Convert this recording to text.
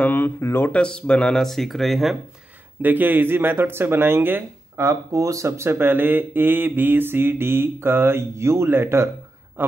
हम लोटस बनाना सीख रहे हैं। देखिए, इजी मेथड से बनाएंगे। आपको सबसे पहले ABCD का you letter.